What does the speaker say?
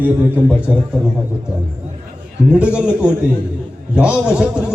ಬೇಕೆಂಬ ಷರತ್ತನ್ನು ಹಾಕುತ್ತಾನೆ. ನಿಡಗಲ್ಲು ಕೋಟೆ ಯಾವ ಶತ್ರು.